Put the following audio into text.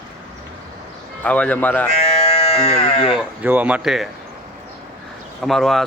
આવા જ અમારા અન્ય વિડીયો જોવા માટે અમારો આ.